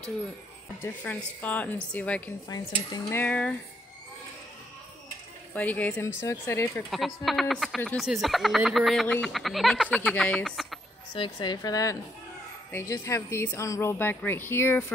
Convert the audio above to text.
To a different spot and see if I can find something there. But you guys, I'm so excited for Christmas. Christmas is literally next week, you guys. So excited for that. They just have these on rollback right here for